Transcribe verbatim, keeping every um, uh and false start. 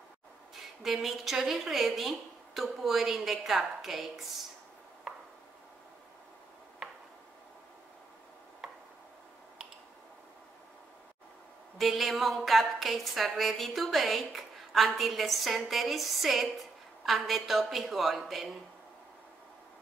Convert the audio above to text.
The mixture is ready to pour in the cupcakes. The lemon cupcakes are ready to bake until the center is set and the top is golden.